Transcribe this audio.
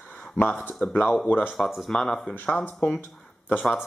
Macht blau oder schwarzes Mana für einen Schadenspunkt. Das schwarze